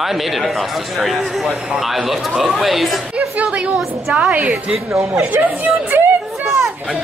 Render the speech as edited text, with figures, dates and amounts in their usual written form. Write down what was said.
I made it across the street. I looked both ways. You feel that you almost died. You didn't almost Yes, you did, Seth!